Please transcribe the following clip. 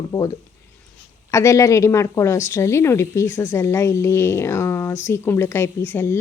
ಕೊಡ್ಬೋದು. ಅದೆಲ್ಲ ರೆಡಿ ಮಾಡ್ಕೊಳ್ಳೋ ಅಷ್ಟರಲ್ಲಿ ನೋಡಿ, ಪೀಸಸ್ ಎಲ್ಲ ಇಲ್ಲಿ ಸಿಹಿ ಕುಂಬಳಕಾಯಿ ಪೀಸ್ ಎಲ್ಲ.